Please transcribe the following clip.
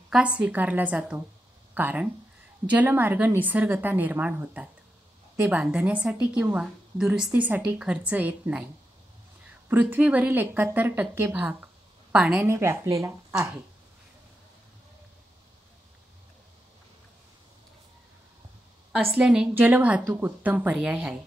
का स्वीकारला जातो? कारण जलमार्ग निसर्गतः निर्माण होतात. ते बांधण्यासाठी किंवा दुरुस्तीसाठी खर्च येत नाही. पृथ्वीवरील 71% भाग पाण्याने व्यापलेला आहे. असल्याने जलवाहतूक उत्तम पर्याय आहे.